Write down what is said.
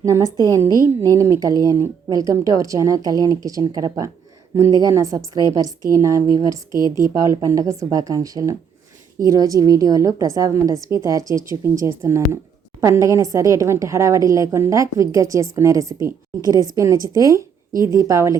నమస్తే అండి, నేను మీ Kalyani. Welcome to our channel Kalyani kitchen Kadapa. ముందుగా నా సబ్స్క్రైబర్స్కి, నా వ్యూవర్స్కి దీపావళి పండుగ శుభాకాంక్షలు. ఈరోజు ఈ వీడియోలో ప్రసాదం రెసిపీ తయారు చేసి చూపించేస్తున్నాను. పండగైనా సరే ఎటువంటి హడావడి లేకుండా క్విక్గా చేసుకునే రెసిపీ. మీకు రెసిపీ నచ్చితే ఈ దీపావళి.